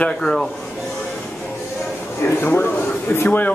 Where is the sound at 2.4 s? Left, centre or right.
Left.